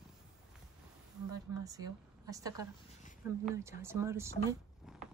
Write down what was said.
頑張りますよ。明日から波の市始まるしね。